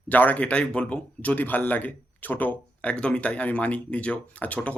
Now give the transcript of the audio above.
যাওয়ার আগে এটাই বলবো, যদি ভাল লাগে, ছোট একদমই তাই, আমি মানি নিজেও, আর ছোট।